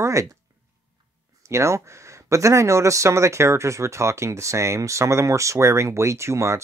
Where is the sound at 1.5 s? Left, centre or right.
Right.